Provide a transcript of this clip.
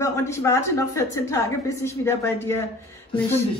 Und ich warte noch 14 Tage, bis ich wieder bei dir mich.